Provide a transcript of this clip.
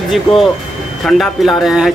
जी को ठंडा पिला रहे हैं।